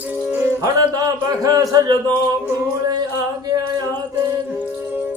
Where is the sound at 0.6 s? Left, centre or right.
Right.